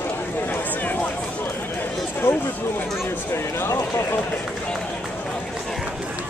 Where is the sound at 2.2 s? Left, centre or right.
Left.